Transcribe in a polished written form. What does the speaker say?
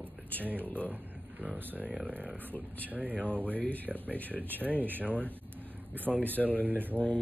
The chain a little, you know what I'm saying? Gotta flip the chain always. You gotta make sure the chain showing. We finally settled in this room.